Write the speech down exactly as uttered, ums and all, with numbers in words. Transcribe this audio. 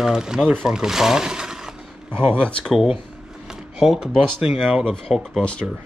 Got another Funko Pop. Oh, that's cool. Hulk busting out of Hulkbuster.